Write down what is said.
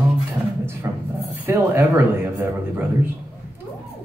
Long time. It's from Phil Everly of the Everly Brothers.